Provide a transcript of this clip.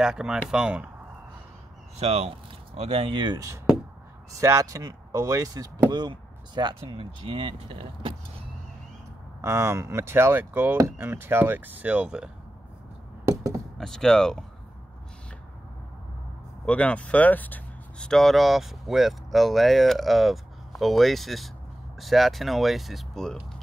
Back of my phone. So we're gonna use Satin Oasis Blue, Satin Magenta, metallic gold, and metallic silver. Let's go. We're gonna first start off with a layer of Satin Oasis Blue.